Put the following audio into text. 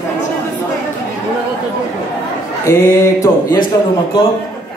טוב, יש לנו מקום.